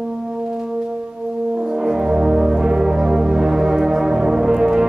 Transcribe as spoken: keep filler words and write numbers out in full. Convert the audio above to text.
(no speech)